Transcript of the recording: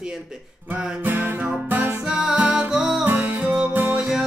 Siguiente. Mañana o pasado yo voy a